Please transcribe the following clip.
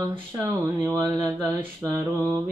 واخشوني ولا تشتروا.